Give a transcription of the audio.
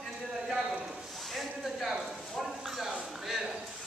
And the diagonal, and the diagonal. What is the diagonal? There.